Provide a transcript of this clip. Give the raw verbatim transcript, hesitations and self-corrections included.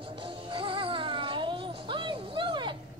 Hi. I knew it!